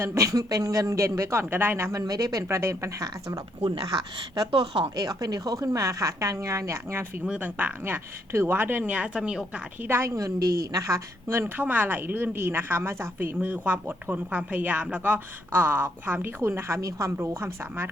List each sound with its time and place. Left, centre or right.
0.0 s a woman's voice: right
1.9 s a woman's voice: right
4.9 s a woman's voice: right
7.3 s speech: right
9.8 s speech: right
10.2 s a woman's voice: right
11.3 s speech: right